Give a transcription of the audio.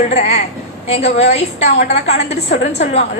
சொல்கிறேன், எங்கள் ஒய்ஃப்ட்ட அவங்கள்ட்டலாம் கலந்துட்டு சொல்கிறேன்னு சொல்லுவாங்கல்ல.